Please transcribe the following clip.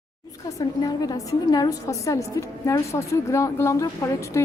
Yüz kaslarını inerve eden sinir nervus facialis'tir. Nervus facialis glandula.